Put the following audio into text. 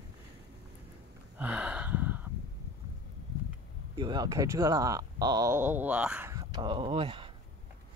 啊，又要开车啦！哦啊，哦呀。